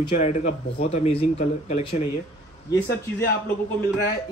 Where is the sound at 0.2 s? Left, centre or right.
Left.